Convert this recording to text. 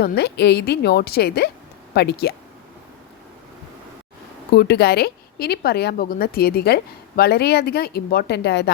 ഒന്ന് എഴുതി നോട്ട് ചെയ്ത് പഠിക്കുക. കൂട്ടുകാരെ, ഇനി പറയാൻ പോകുന്ന തീയതികൾ വളരെയധികം ഇമ്പോർട്ടന്റ് ആയതാണ്.